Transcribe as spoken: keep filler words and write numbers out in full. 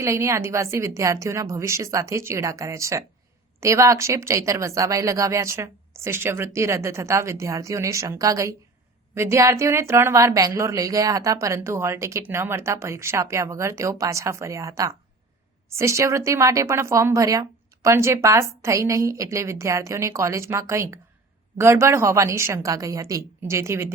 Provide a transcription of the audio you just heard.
લઈને આદિવાસી વિદ્યાર્થીઓના ભવિષ્ય સાથે ચેડા કરે છે તેવા આક્ષેપ ચૈતર વસાવાએ લગાવ્યા છે. શિષ્યવૃત્તિ રદ થતા વિદ્યાર્થીઓને શંકા ગઈ. વિદ્યાર્થીઓને ત્રણ વાર બેંગ્લોર લઈ ગયા હતા, પરંતુ હોલ ટિકિટ ન મળતા પરીક્ષા આપ્યા વગર તેઓ પાછા ફર્યા હતા. શિષ્યવૃત્તિ માટે પણ ફોર્મ ભર્યા, પણ જે પાસ થઈ નહીં, એટલે વિદ્યાર્થીઓને કોલેજમાં કંઈક ગડબડ હોવાની શંકા ગઈ હતી, જેથી.